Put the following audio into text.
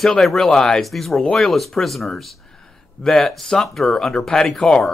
Till they realized these were Loyalist prisoners that Sumter, under Paddy Carr,